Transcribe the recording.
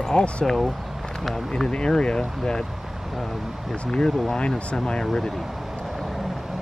Also in an area that is near the line of semi-aridity.